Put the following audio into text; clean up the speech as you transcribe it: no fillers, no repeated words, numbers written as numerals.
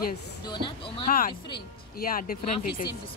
Yes. Donut Oman different. Yeah, different it is.